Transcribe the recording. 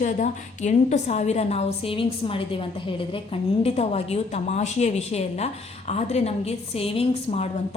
8,000 ನಾವು ಸೇವಿಂಗ್ಸ್ ಮಾಡಿದ್ದೇವೆ ಅಂತ ಹೇಳಿದರೆ ಖಂಡಿತವಾಗಿಯೂ ತಮಾಷೆಯ ವಿಷಯ ಅಲ್ಲ. ಆದರೆ ನಮಗೆ ಸೇವಿಂಗ್ಸ್ ಮಾಡುವಂಥ.